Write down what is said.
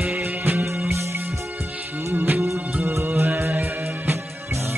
শুভ্র।